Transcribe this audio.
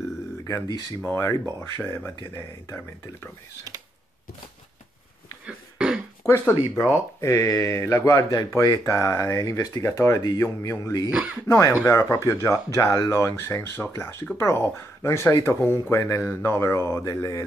Il grandissimo Harry Bosch mantiene interamente le promesse. Questo libro, La guardia, il poeta e l'investigatore di Jung Myung Lee, non è un vero e proprio giallo in senso classico, però l'ho inserito comunque nel novero delle